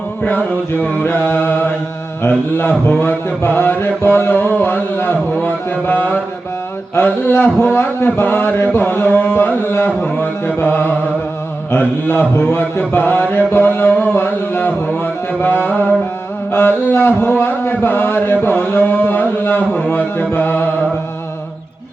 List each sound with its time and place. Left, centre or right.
0.2 s music: left
0.9 s mantra: left